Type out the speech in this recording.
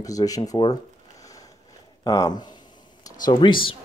Position for her. So Reese.